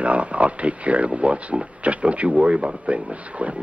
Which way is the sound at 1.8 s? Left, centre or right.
Right.